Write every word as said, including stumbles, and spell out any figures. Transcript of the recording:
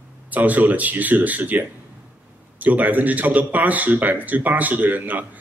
遭受了歧视的事件，有百分之差不多八十百分之八十的人呢。